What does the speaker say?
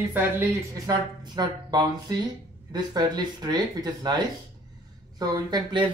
Fairly, it's not bouncy. It is fairly straight, which is nice. So you can place